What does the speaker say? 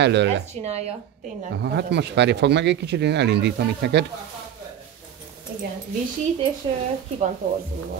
Előle. Ezt csinálja, tényleg. Aha, hát most várj, fogd meg egy kicsit, én elindítom itt neked. Igen, visít, és ki van torzulva.